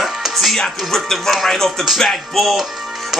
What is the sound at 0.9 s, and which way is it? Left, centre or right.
Music, centre.